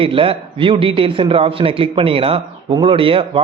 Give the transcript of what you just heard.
view டீடைல்ஸ்ன்ற ஆப்ஷனை click பண்ணீங்கன்னா உங்களுடைய